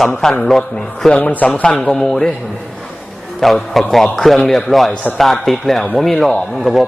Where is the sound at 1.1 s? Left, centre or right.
Left; by 2.3 s centre.